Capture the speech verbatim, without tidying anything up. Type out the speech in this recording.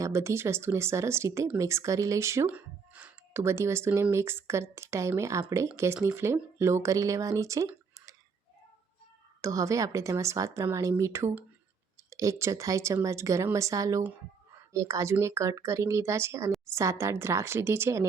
આ બધી જ વસ્તુને સરસ રીતે મિક્સ કરી લઈશું. તો બધી વસ્તુને મિક્સ કરતી ટાઈમે આપણે ગેસની ફ્લેમ લો કરી લેવાની છે. તો હવે આપણે તેમાં સ્વાદ પ્રમાણે મીઠું, એક ચોથાઈ ચમચ ગરમ મસાલો, એ કાજુને કટ કરી લીધા છે અને સાત આઠ દ્રાક્ષ લીધી છે અને.